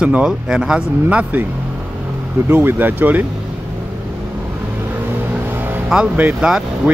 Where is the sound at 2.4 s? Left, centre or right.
Right.